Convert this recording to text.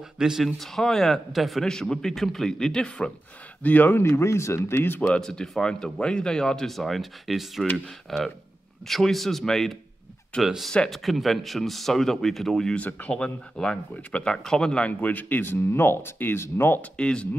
This entire definition would be completely different. The only reason these words are defined the way they are designed is through choices made to set conventions so that we could all use a common language. But that common language is not